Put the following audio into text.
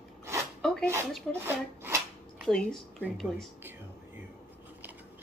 Okay, let's put it back. Please, pretty I'm gonna please. kill you.